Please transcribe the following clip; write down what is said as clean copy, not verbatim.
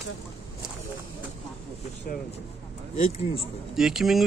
2003. 2003.